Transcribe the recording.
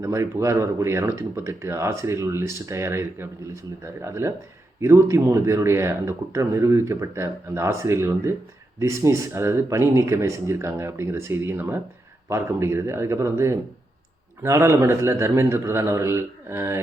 இந்த மாதிரி புகார் வரக்கூடிய 238 ஆசிரியர்களோட லிஸ்ட்டு தயாராக இருக்குது அப்படின்னு சொல்லியிருந்தார். அதில் 23 பேருடைய அந்த குற்றம் நிரூபிக்கப்பட்ட அந்த ஆசிரியர்கள் வந்து டிஸ்மிஸ், அதாவது பணி நீக்கமே செஞ்சுருக்காங்க அப்படிங்கிற செய்தியை நம்ம பார்க்க முடிகிறது. அதுக்கப்புறம் வந்து நாடாளுமன்றத்தில் தர்மேந்திர பிரதான் அவர்கள்